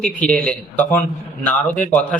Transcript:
ফিরে এলেন, তখন নারদের কথা।